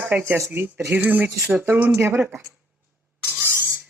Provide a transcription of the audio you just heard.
टाकायची असली तर हिरवी मिरची सुद्धा तळून घ्या बरं का.